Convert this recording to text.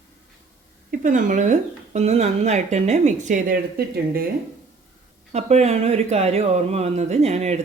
ഇപ്പം നമ്മൾ ഒന്ന് നന്നായിട്ട് തന്നെ മിക്സ് ചെയ്തെടുത്തിട്ടുണ്ട്. അപ്പോഴാണ് ഒരു കാര്യം ഓർമ്മ വന്നത്. ഞാൻ.